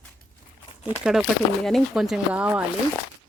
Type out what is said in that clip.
ఇక్కడ ఒకటి ఉంది కానీ ఇంకొంచెం కావాలి.